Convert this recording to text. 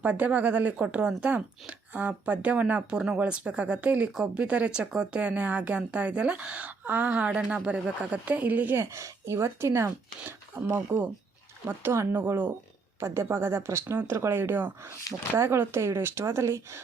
ಪದ್ಯಭಾಗದಲ್ಲಿ ಕೊಟ್ಟಿರುವಂಥ ಪದ್ಯವನ್ನು ಪೂರ್ಣಗೊಳಿಸ್ಬೇಕಾಗತ್ತೆ. ಇಲ್ಲಿ ಕೊಬ್ಬಿದರೆ ಚಕೋತೆಯನ್ನೇ ಹಾಗೆ ಅಂತ ಇದೆಯಲ್ಲ, ಆ ಹಾಡನ್ನು ಬರೀಬೇಕಾಗತ್ತೆ. ಇಲ್ಲಿಗೆ ಇವತ್ತಿನ ಮಗು ಮತ್ತು ಹಣ್ಣುಗಳು ಪದ್ಯಭಾಗದ ಪ್ರಶ್ನೋತ್ತರಗಳ ವಿಡಿಯೋ ಮುಕ್ತಾಯಗೊಳ್ಳುತ್ತೆ. ವಿಡಿಯೋ ಇಷ್ಟವಾದಲ್ಲಿ.